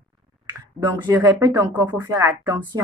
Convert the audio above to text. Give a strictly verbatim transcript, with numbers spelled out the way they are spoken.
Donc, je répète encore, faut faire attention.